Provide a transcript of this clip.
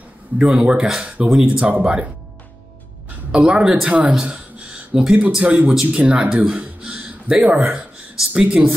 During the workout, but we need to talk about it. A lot of the times when people tell you what you cannot do, they are speaking.